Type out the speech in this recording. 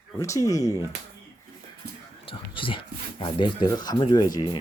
옳지. 자, 주세요. 야, 내가 가면 줘야지.